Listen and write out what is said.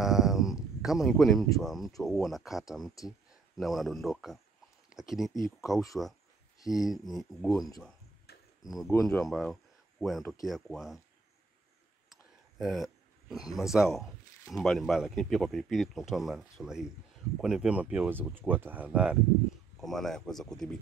Kama ingekuwa ni mchwa, mchwa huwa unakata mti na unadondoka, lakini hii kukaushwa, hii ni ugonjwa ambayo huwa yanatokea kwa mazao mbalimbali, lakini pia kwa pilipili tunakutana na swala hili. Kwa ni vyema pia uweze kuchukua tahadhari kwa maana ya kuweza kudhibiti.